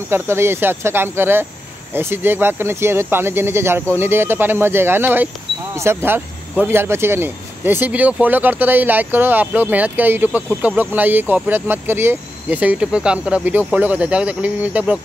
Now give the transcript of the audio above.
करते रहिए, ऐसे अच्छा काम कर रहे हैं, ऐसी देखभाल करनी चाहिए, रोज़ पानी देने चाहिए झाड़ को, नहीं देगा तो पानी मर जाएगा, है ना भाई। ये सब झाड़ कोई भी झाड़ बचेगा नहीं। तो ऐसे वीडियो को फॉलो करते रहिए, लाइक करो, आप लोग मेहनत करिए, यूट्यूब पर खुद का ब्लॉग बनाइए, कॉपीराइट मत करिए। जैसे यूट्यूब पर काम करो, वीडियो फॉलो करते हैं, अगली मिलता है ब्लॉग।